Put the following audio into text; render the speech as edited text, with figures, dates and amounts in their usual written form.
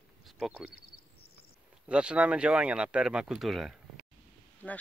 Spokój. Zaczynamy działania na permakulturze.